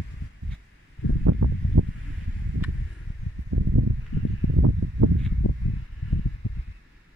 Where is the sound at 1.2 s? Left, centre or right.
Right.